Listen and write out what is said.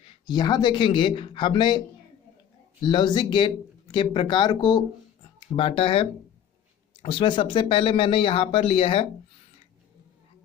यहाँ देखेंगे हमने लॉजिक गेट के प्रकार को बांटा है। उसमें सबसे पहले मैंने यहाँ पर लिया है।